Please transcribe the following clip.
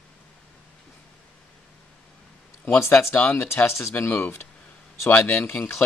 Once that's done, the test has been moved. So I then can click